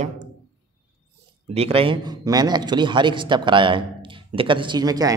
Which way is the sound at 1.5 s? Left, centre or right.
Centre.